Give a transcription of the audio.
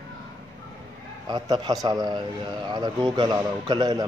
قعدت ابحث على جوجل، على وكلاء.